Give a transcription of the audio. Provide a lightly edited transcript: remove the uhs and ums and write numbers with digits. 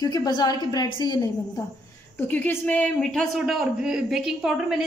क्योंकि बाज़ार के ब्रेड से ये नहीं बनता। तो क्योंकि इसमें मीठा सोडा और बेकिंग पाउडर मैंने।